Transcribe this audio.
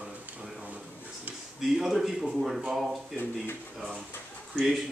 on an elemental basis. The other people who were involved in the creation